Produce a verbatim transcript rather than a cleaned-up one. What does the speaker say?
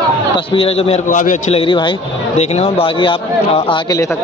तस्वीर है जो मेरे को काफ़ी अच्छी लग रही है भाई देखने में। बाकी आप आके ले सकते।